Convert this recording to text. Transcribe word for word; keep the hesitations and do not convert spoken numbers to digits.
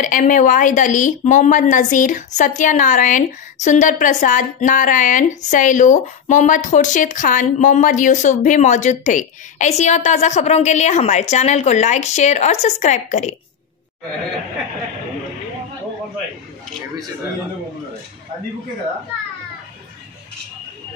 M A Wahid Ali, Mohammad Nazir, Satyanarayan, Sundar Prasad, Narayan, Sailu, Mohammad Khurshid Khan, Mohammad Yusuf भी मौजूद थे। ऐसी और ताज़ा खबरों के लिए हमारे चैनल को लाइक, शेयर और सब्सक्राइब करें।